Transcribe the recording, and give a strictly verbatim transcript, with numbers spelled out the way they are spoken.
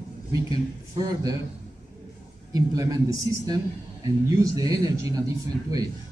We can further implement the system and use the energy in a different way.